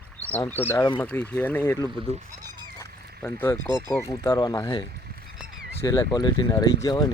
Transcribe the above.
આમ તો દાડમમાં કંઈ છે નહીં એટલું બધું, પણ તોય કોક કોક ઉતારવાના છે. છેલ્લે ક્વોલિટીના રહી ગયા હોય ને.